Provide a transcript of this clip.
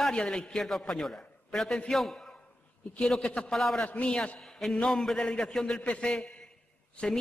De la izquierda española. Pero atención, y quiero que estas palabras mías, en nombre de la dirección del PC, se